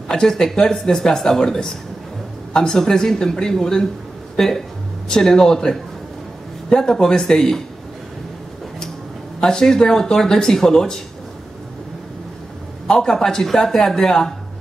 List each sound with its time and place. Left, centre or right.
0.1 s speech: centre
9.4 s speech: centre
12.8 s speech: centre